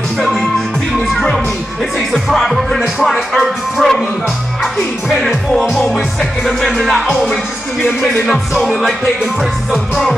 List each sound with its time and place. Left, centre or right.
0.2 s music: centre
2.0 s speech: centre
5.1 s speech: centre